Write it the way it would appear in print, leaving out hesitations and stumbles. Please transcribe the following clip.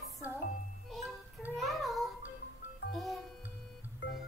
Hansel and Gretel and.